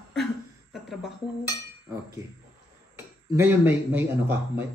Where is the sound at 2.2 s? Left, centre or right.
Centre.